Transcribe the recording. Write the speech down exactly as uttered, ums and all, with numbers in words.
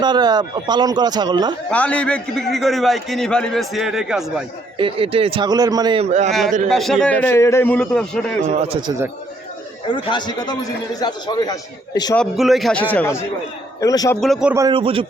আপনার আহ, পালন করা ছাগল না? ফালি বিক- বিক্রি করি ভাই, কিনি ফালি বেশি, এটাই কাজ ভাই। এ- এটা ছাগলের মানে আহ, আপনাদের ইয়ে ব্যবসাটা এটাই, এটাই মূলত ব্যবসাটাই। ও, আচ্ছা আচ্ছা যাক। এগুলো খাসি কথা বুঝি, এটা আছে সবই খাসি। এই সবগুলোই খাসি ছাগল? খাসি ভাই। এগুলো সবগুলো কোরবানির উপযুক্ত।